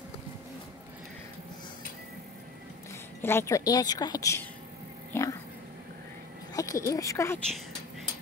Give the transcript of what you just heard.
You like your ear scratch? Yeah. You like your ear scratch?